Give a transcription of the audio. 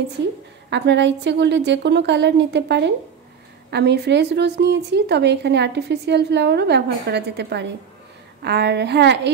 আপনারা ইচ্ছে করলে যে কোনো কালার নিতে পারেন। আমি ফ্রেশ রোজ নিয়েছি, তবে এখানে আর্টিফিশিয়াল ফ্লাওয়ারও ব্যবহার করা যেতে পারে। আর হ্যাঁ, এই